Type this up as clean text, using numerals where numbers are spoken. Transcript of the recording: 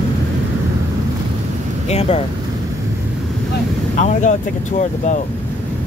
Amber. What? I want to go take a tour of the boat.